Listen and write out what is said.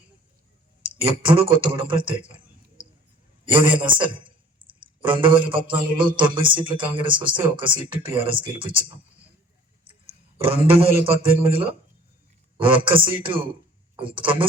ఎప్పుడూ కొత్తగూడెం ప్రత్యేకమే. ఏదైనా సరే 2014లో 9 సీట్లు కాంగ్రెస్ వస్తే ఒక సీటు టీఆర్ఎస్ గెలిపించినాం. 2018లో ఒక్క సీటు 9.